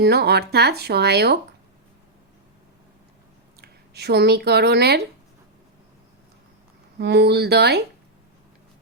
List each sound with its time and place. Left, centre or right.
0.0 s speech: right
3.6 s speech: right
7.0 s speech: right